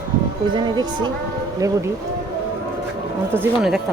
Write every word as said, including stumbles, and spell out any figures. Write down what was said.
ওই জানি দেখছি লেবুডি, আমি তো জীবনে দেখতাম।